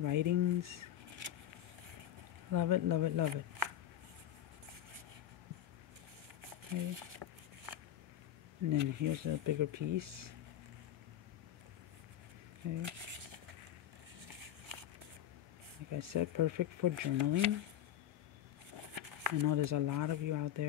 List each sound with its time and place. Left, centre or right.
0.0 s speech: right
2.5 s speech: right
6.7 s speech: right
8.7 s speech: right
15.9 s speech: right
18.9 s speech: right